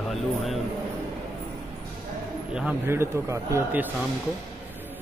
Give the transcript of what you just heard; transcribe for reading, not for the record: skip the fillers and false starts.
श्रद्धालु हैं। यहाँ भीड़ तो काफ़ी होती है शाम को।